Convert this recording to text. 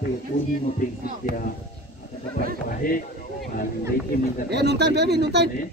Pun maping sikia, kata pare pahe, lingdai ki mangga. Nuntain, baby, nuntain.